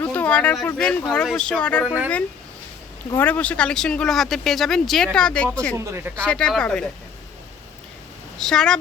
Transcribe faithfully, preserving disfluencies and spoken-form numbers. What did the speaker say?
দ্রুত অর্ডার করবেন, ঘরে বসে অর্ডার করবেন, ঘরে বসে কালেকশনগুলো হাতে পেয়ে যাবেন। যেটা দেখছেন সেটাই পাবেন। সারা।